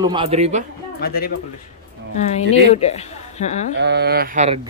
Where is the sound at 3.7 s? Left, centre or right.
Right.